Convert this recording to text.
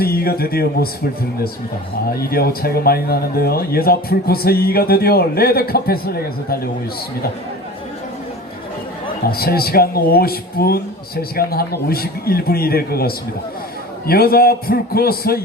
2위가 드디어 모습을 드러냈습니다. 1위하고 차이가 많이 나는데요. 여자 풀코스 2위가 드디어 레드카펫을 향해서 달려오고 있습니다. 3시간 50분, 3시간 한 51분이 될 것 같습니다. 여자 풀코스.